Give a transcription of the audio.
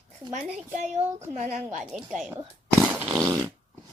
그만할까요? 그만한 거 아닐까요?